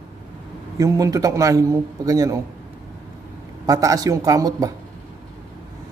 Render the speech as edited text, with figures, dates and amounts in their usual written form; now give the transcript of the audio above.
Yung buntot ang unahin mo. Pag ganyan, oh. Pataas yung kamot ba?